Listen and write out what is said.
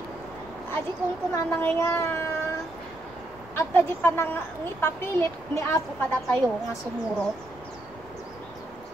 Adi kunkunana nga adda di panangipapilit ni Apo kadatayo nga sumurot.